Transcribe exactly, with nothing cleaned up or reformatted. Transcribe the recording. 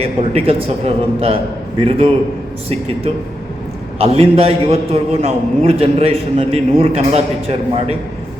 Political sufferer ಅಂತ ಬಿರುದು ಸಿಕ್ಕಿತ್ತು. ಅಲ್ಲಿಂದ ಇವತ್ತುವರೆಗೂ ನಾವು ಮೂರು ಜನ್ರೇಷನಲ್ಲಿ ನೂರು ಕನ್ನಡ ಪಿಕ್ಚರ್ ಮಾಡಿ.